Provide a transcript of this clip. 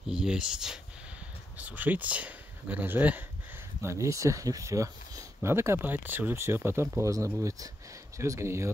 Есть. Сушить в гараже, навесе, и все. Надо копать, уже все, потом поздно будет. Все сгниет.